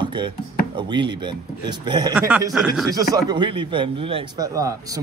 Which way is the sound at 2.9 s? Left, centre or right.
Centre.